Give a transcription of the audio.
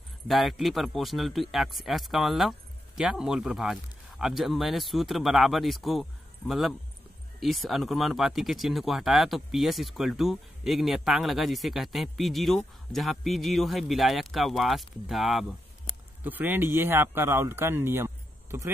Directly proportional to x, x का मतलब क्या, मोल प्रभाज। अब जब मैंने सूत्र बराबर इसको मतलब इस अनुक्रमानुपाती के चिन्ह को हटाया तो PS equal to एक नियतांक लगा जिसे कहते हैं P0, जहां P0 है विलायक का वाष्प दाब। तो फ्रेंड ये है आपका राउल्ट का नियम। तो फ्रेंड।